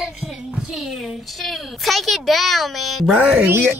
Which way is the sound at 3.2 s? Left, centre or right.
Centre.